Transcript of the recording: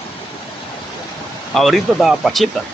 Ahorita estaba Pachita.